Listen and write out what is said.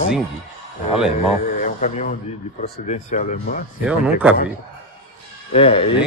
Zing, alemão. É um caminhão de procedência alemã. Eu nunca vi. É,